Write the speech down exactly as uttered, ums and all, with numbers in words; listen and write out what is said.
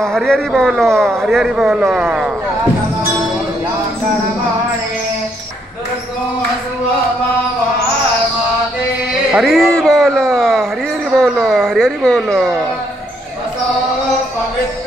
हरि हरि बोलो, हरि हरि बोलो। हरि बोलो, हरि हरि बोलो, हरि हरि बोलो।